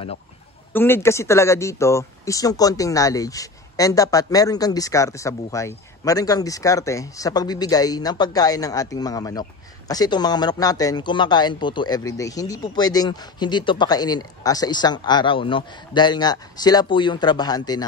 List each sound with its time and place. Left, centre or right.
0.7 s speech: centre